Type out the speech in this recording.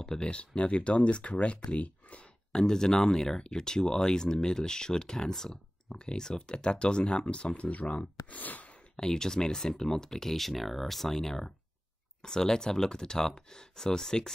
Up a bit. Now if you've done this correctly, in the denominator, your two i's in the middle should cancel. Okay, so if that doesn't happen, something's wrong. And you've just made a simple multiplication error or sign error. So let's have a look at the top. So 6